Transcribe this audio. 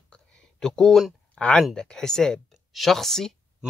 تكون عندك حساب شخصي.